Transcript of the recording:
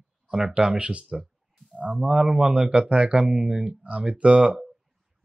অনেকটা আমি সুস্থ। আমার মনের কথা এখন আমি তো।